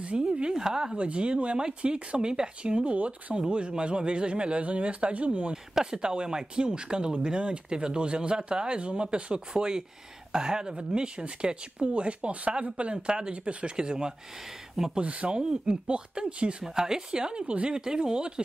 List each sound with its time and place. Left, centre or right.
0.0 s a woman's voice: right
0.5 s speech: right
0.9 s speech: right
3.3 s speech: right
5.5 s speech: right
12.9 s speech: right
13.5 s speech: right
13.7 s speech: right
15.0 s speech: right
16.6 s speech: centre
17.5 s speech: right
17.7 s speech: right